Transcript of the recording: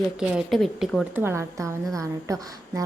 ഒക്കെ ആയിട്ട് വെട്ടിക്കൊടുത്ത് വളർത്താവുന്നതാണ് കേട്ടോ.